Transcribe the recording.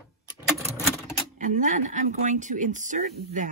And then I'm going to insert that.